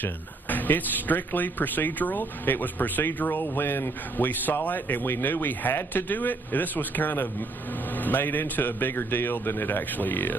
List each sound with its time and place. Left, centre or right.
0.0 s speech: left